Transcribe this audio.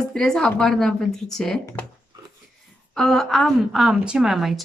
Păstrez, habar n-am pentru ce. Am, ce mai am aici?